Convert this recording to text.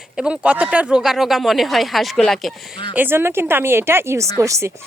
এবং কতটা রোগা রোগা মনে হয় হাঁসগুলাকে। এই জন্য কিন্তু আমি এটা ইউজ করছি।